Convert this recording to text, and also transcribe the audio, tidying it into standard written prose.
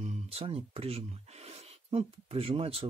Сальник прижимной. Он прижимается.